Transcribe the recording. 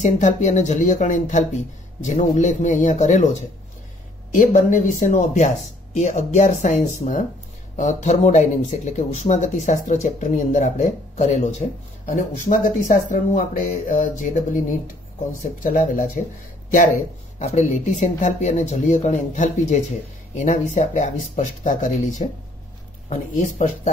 Enthalpy અને જલીયકરણ enthalpy, જેનો ઉલ્લેખ મેં અહીંયા કરેલો છે, એ બંને વિશેનો અભ્યાસ એ 11 સાયન્સમાં થર્મોડાયનેમિક્સ એટલે કે ઉષ્માગતિશાસ્ત્ર ચેપ્ટરની અંદર આપણે કરેલો છે. અને ઉષ્માગતિશાસ્ત્રનું આપણે JEE NEET concept ચલાવેલા છે ત્યારે આપણે લેટિસ એન્થાલ્પી અને જલીયકરણ એન્થાલ્પી જે છે એના વિશે આપણે આવી સ્પષ્ટતા કરેલી છે. અને એ સ્પષ્ટતા